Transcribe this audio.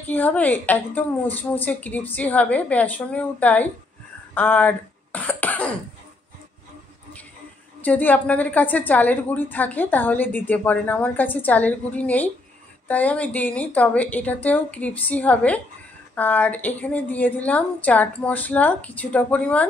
কি হবে, একদম মুচমুচে ক্রিপসি হবে, বেসনেও তাই। আর যদি আপনাদের কাছে চালের গুঁড়ি থাকে তাহলে দিতে পারেন, আমার কাছে চালের গুঁড়ি নেই তাই আমি দিইনি, তবে এটাতেও ক্রিপসি হবে। আর এখানে দিয়ে দিলাম চাট মশলা কিছুটা পরিমাণ।